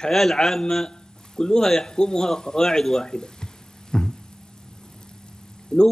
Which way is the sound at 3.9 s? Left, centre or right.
Centre.